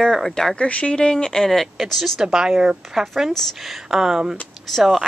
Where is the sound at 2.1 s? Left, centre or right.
Centre.